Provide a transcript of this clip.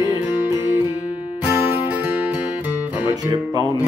In me. From a chip on